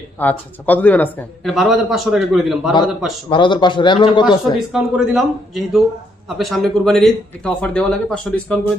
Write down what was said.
আচ্ছা, কত দিবেন আজকে? এটা 12,500 টাকা করে দিলাম, 12,500। 12,500। র্যাম রোম কত আছে? 500 ডিসকাউন্ট করে দিলাম, যেহেতু আপনার সামনে কুরবানির ঈদ, একটা অফার দেওয়া লাগে, 500 ডিসকাউন্ট করে।